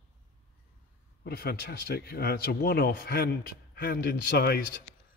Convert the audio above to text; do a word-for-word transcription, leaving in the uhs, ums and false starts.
What a fantastic, uh, it's a one-off hand, hand incised.